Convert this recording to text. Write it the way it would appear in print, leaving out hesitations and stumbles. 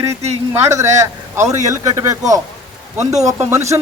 ರೀತಿ ಹಿಂಗೆ ಮಾಡಿದ್ರೆ ಅವರು ಎಲ್ಲಿ ಕಟ್ಟಬೇಕು? ಒಬ್ಬ ಮನುಷ್ಯನ.